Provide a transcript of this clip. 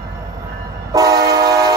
(no speech)